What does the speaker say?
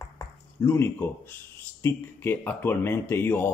L'unico stick che attualmente io ho